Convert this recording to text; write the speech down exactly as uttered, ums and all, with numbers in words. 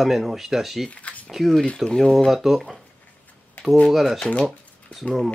めのおひたし、きゅうりとみょうがと唐辛子の酢の物。